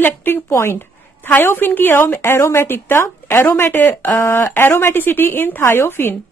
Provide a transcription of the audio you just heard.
Electric point. Thiophene की एरोमेटिकता, aromaticity in thiophene.